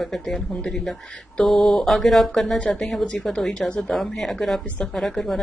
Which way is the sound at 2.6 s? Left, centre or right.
Centre.